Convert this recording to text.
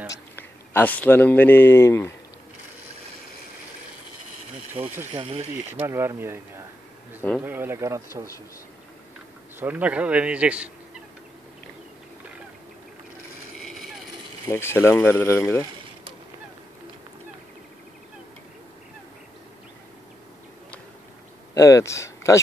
Aslanım benim. Ben çalışırken bile ihtimal vermeyelim ya. Biz de öyle garanti çalışıyoruz. Sonuna kadar deneyeceksin. Bak selam verdiler bir de. Evet. Kaç